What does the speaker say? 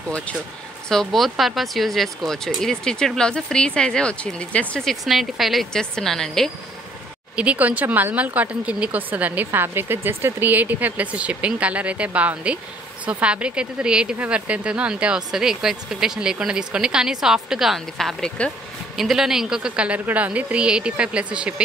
చేసుకోవచ్చు. So both purpose use చేసుకోవచ్చు. ఇది stitched blouse, free సైజే వచ్చింది. జస్ట్ 695లో ఇచ్చేస్తున్నానండి. ఇది కొంచెం మల్మల్ కాటన్ కిందికి వస్తుందండి fabric. Just 385 plus shipping. Colour అయితే బాగుంది. సో ఫ్యాబ్రిక్ అయితే 385 వర్త్ ఎంత ఉందో అంతే వస్తుంది. ఎక్కువ ఎక్స్పెక్టేషన్ లేకుండా తీసుకోండి, కానీ సాఫ్ట్గా ఉంది ఫ్యాబ్రిక్. ఇందులోనే ఇంకొక కలర్ కూడా ఉంది. 385 plus shipping.